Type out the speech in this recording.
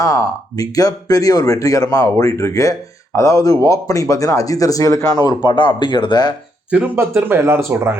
மிகப்பெரிய ஒரு வெற்றிகரமாக ஓடிட்டு இருக்கு. அதாவது ஓப்பனிங் பார்த்தீங்கன்னா அஜித் ரசிகர்களுக்கான ஒரு படம் அப்படிங்கிறத திரும்ப திரும்ப எல்லாரும் சொல்கிறாங்க.